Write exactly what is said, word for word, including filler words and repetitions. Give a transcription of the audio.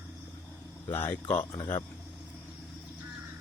หลายเกาะนะครับ